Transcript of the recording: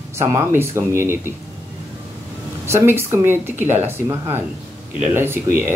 Sa Mommy's community. Sa mixed community, kilala si Mahal. Kilala si Kuya.